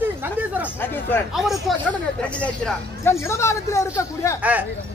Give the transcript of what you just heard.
நந்தீஸ்வரன். நந்தீஸ்வரன். அவருக்கு இரண்டு நேத்திரம். ரெண்டு நேத்திரம். என் இடபாகத்தில் இருக்கக்கூடிய.